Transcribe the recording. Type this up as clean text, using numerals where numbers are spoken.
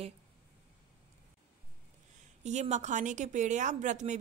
ये मखाने के पेड़े आप व्रत में।